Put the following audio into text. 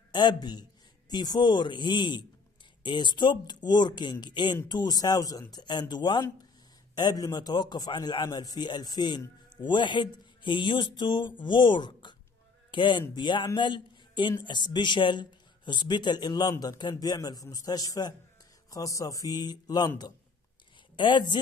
قبل، before he stopped working in 2001، قبل ما توقف عن العمل في 2001، he used to work، كان بيعمل، in a special hospital in London، كان بيعمل في مستشفى خاصة في لندن. At this.